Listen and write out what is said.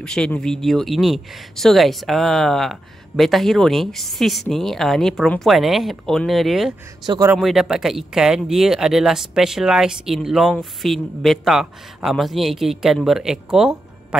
Video ini. So guys, Betta Hero ni, sis ni, ni perempuan owner dia. So korang boleh dapatkan ikan. Dia adalah specialized in long fin betta. Maksudnya ikan-ikan berekor.